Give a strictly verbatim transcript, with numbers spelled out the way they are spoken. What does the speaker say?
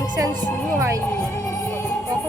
Function শুরু হয়নি। কখন।